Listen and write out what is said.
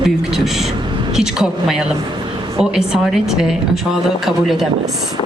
Büyüktür. Hiç korkmayalım. O esaret ve aşağılığı kabul edemez.